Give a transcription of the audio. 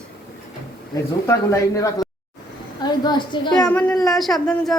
এই জুতাগুলা এনে রাখলে। আর 10 টাকা। আমানুল্লাহ, সাবধানে যাও।